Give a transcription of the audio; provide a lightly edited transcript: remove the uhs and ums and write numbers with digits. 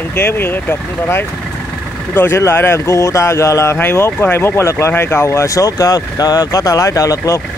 Kéo như cái trục chúng ta thấy. Chúng tôi xin lại đây là Kubota GL21 có 21 mã lực loại hai cầu, số cơ, có tay lái trợ lực luôn.